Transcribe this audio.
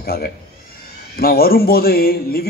நான் வரும்போது லிவிங்.